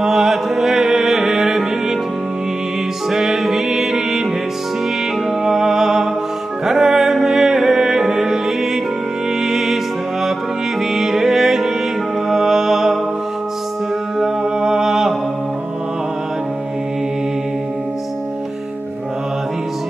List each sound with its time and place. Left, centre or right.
0.0 s music: centre
3.1 s music: centre
5.4 s music: centre
10.9 s music: centre
14.4 s music: centre
14.9 s mantra: centre